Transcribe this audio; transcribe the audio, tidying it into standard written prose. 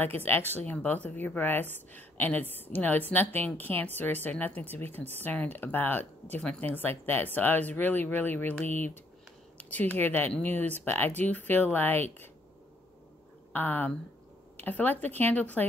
Like it's actually in both of your breasts, and it's, you know, it's nothing cancerous or nothing to be concerned about, different things like that. So I was really, really relieved to hear that news. But I do feel like, I feel like the candle